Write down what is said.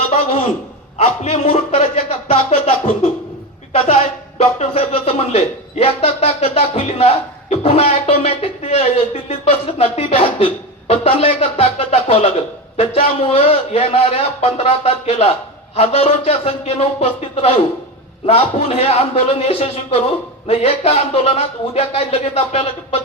सहभाग होऊन आपली मुरुडकरांची एकदा ताकद दाखवून देऊ. की कसं आहे, डॉक्टर साहेब जसं म्हणले, एकदा ताकद दाखवली ना की पुन्हा ऑटोमॅटिक ते दिल्लीत बसलेत ना, ती बी हलतील, पण त्यांना एकदा ताकद दाखवावं लागेल. त्याच्यामुळं येणाऱ्या 15 तारखेला हजारोच्या संख्येने उपस्थित राहू ना आपण हे आंदोलन यशस्वी करू. न एका आंदोलनात उद्या काय लगेच आपल्याला ते.